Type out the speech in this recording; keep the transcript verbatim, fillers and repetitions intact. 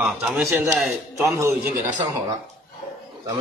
啊，咱们现在砖头已经给它上好了，咱们。